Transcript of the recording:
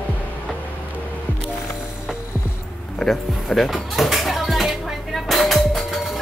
Ada.